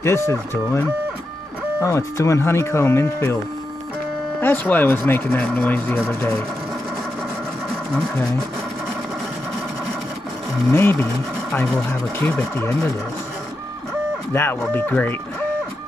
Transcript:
This is doing. Oh, it's doing honeycomb infill. That's why I was making that noise the other day. Okay. Maybe I will have a cube at the end of this. That will be great.